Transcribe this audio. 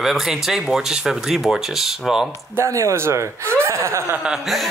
We hebben geen twee bordjes, we hebben drie bordjes. Want Daniel is er.